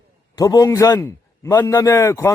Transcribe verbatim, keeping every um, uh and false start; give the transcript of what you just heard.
도봉산 만남의 광.